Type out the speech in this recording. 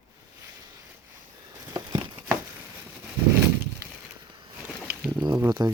Dobra, tak.